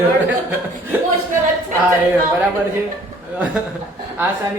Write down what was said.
Emotional. હા, એ બરાબર છે. આશાની.